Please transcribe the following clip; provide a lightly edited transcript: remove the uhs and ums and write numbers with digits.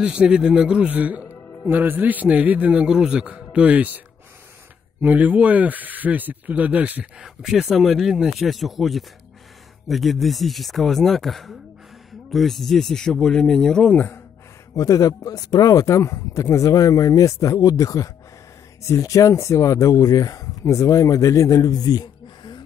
Различные виды нагрузок, на различные виды нагрузок, то есть нулевое, 6 и туда дальше. Вообще самая длинная часть уходит до геодезического знака, то есть здесь еще более-менее ровно. Вот это справа там так называемое место отдыха сельчан села Даурия, называемая Долина Любви.